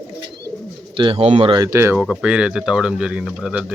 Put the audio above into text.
అయితే హోమర్ అయితే ఒక పేరు అయితే తవ్వడం జరిగింది బ్రదర్.